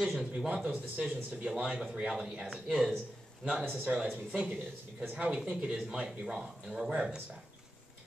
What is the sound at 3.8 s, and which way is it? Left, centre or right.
Speech, centre.